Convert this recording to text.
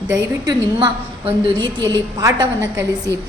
ದಯವಿಟ್ಟು ನಿಮ್ಮ ಒಂದು ರೀತಿಯಲ್ಲಿ ಪಾಠವನ್ನು ಕಲಿಸಿ.